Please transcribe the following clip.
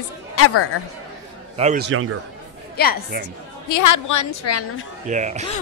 Ever. I was younger. Yes. Then. He had one trans. Yeah.